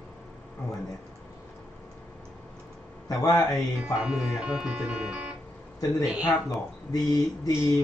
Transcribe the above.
ประมาณเนี้ย แต่ว่าไอ้ขวามือเนี่ยก็คือ generate ภาพหลอก D D.